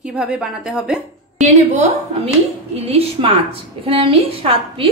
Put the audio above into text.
কিভাবে বানাতে হবে। নিয়ে নেব আমি ইলিশ মাছ। এখানে আমি 7 পিস।